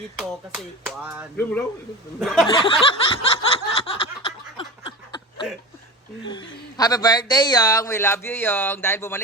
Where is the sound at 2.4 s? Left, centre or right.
Centre.